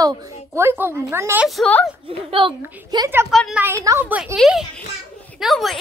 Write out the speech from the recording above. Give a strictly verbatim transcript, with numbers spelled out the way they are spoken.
Cuối cùng nó né xuống được, khiến cho con này nó bị nó bị.